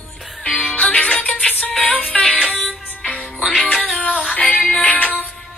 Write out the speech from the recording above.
I'm just looking for some real friends. Wonder where they're all hiding out.